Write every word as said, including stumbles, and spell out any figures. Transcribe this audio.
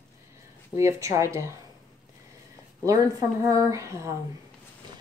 We have tried to learn from her. Um,